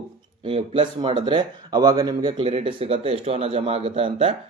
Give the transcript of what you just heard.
Plus ಮಾಡಿದ್ರೆ ಅವಾಗ ನಿಮಗೆ ಕ್ಲಿಯರಿಟಿ ಸಿಗುತ್ತೆ, ಎಷ್ಟು ಹಣ ಜಮಾ ಆಗುತ್ತೆ ಅಂತ.